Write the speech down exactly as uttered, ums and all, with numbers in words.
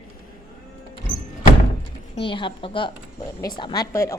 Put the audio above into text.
นี่ครับแล้วก็เปิดไม่สามารถเปิดออก